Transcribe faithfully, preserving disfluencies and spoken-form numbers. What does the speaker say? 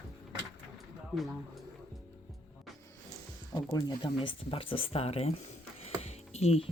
No. Ogólnie dom jest bardzo stary i